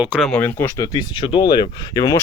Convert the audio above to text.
Окремо він коштує 1000 доларів, і ви можете.